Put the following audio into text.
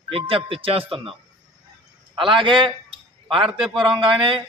విజ్ఞప్తి చేస్తున్నాం. అలాగే పార్వతీపురం కానీ